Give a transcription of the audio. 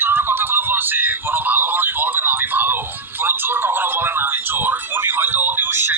ধরনের কথাগুলো বলছে, কোনো ভালো মানুষ বলবে না আমি ভালো, কোনো চোর কখনো বলে না আমি চোর। উনি হয়তো অতি উৎসাহী।